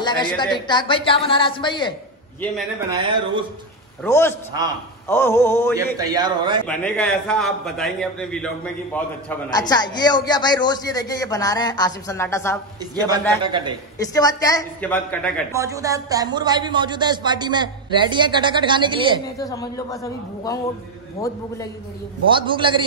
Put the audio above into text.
अल्लाह का शुक्र ठीक ठाक। भाई क्या बना रहा है आसिम भाई? ये मैंने बनाया है रोस्ट। रोस्ट? हाँ। ओ हो, ये तैयार हो रहा है, बनेगा ऐसा आप बताएंगे अपने व्लॉग में कि बहुत अच्छा बना। अच्छा ये हो गया भाई रोस्ट, ये देखिए ये बना रहे हैं आसिम सन्नाटा साहब, ये बन रहा है। कटाकट। इसके बाद क्या है? इसके बाद कटाकट मौजूद है, तैमूर भाई भी मौजूद है इस पार्टी में। रेडी है कटाकट खाने के लिए? मैं तो समझ लो बस अभी भूखा हूँ, बहुत भूख लगी पड़ी है। बहुत भूख लग रही है।